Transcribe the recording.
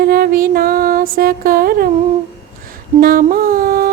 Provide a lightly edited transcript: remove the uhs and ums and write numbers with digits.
వినాశకరం నమామి.